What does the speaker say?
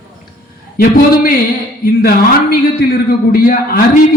எப்போதுமே இந்த ஆன்மீகத்தில் இருக்கக்கூடிய அறிவியல்.